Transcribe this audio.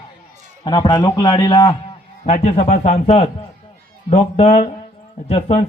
અને આપણા લોકલાડીલા રાજ્યસભા સાંસદ ડોક્ટર જસવંત.